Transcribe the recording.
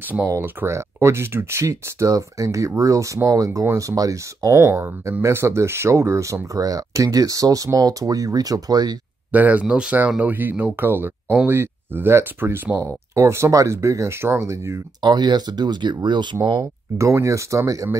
small as crap. Or just do cheat stuff and get real small and go in somebody's arm and mess up their shoulder or some crap. Can get so small to where you reach a place that has no sound, no heat, no color. Only that's pretty small. Or if somebody's bigger and stronger than you, all he has to do is get real small, go in your stomach and make